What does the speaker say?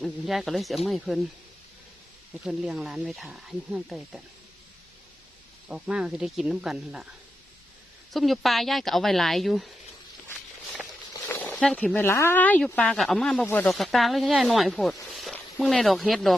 ยายก็เลยสิเอามาให้เพิ่น ให้เพิ่นเลี้ยงหลานไว้ถ่า อยู่เฮือนใกล้กัน ออกมาก็สิได้กินนำกันหั่นล่ะ ซุมอยู่ป่ายายก็เอาไว้หลายอยู่ ยายถิ่มไว้หลายอยู่ป่าก็เอามาบ่เบิดดอก กะต่าเลยยายน้อยโพด มึงในดอกเห็ดดอก